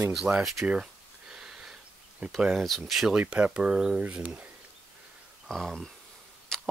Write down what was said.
Things last year. We planted some chili peppers and